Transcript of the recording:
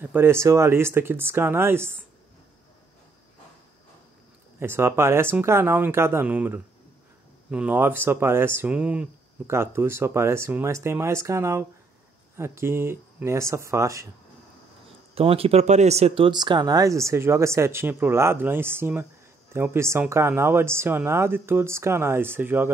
Apareceu a lista aqui dos canais. Aí só aparece um canal em cada número. No 9 só aparece um, no 14 só aparece um, mas tem mais canal aqui nessa faixa. Então aqui para aparecer todos os canais, você joga a setinha para o lado, lá em cima tem a opção canal adicionado e todos os canais. Você joga